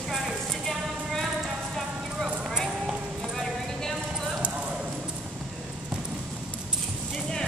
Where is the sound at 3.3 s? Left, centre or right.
Centre.